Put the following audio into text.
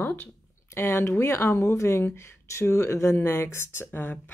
And we are moving to the next